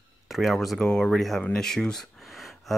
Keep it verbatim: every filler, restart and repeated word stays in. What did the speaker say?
Three hours ago, already having issues. Uh,